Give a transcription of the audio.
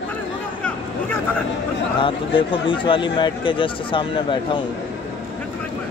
हाँ तो देखो, बीच वाली मैट के जस्ट सामने बैठा हूँ।